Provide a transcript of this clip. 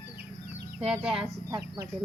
Te te আসি থাক মাঝে।